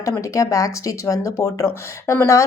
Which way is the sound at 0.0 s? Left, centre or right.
Left.